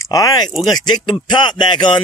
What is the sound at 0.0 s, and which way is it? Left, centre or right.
Speech, centre.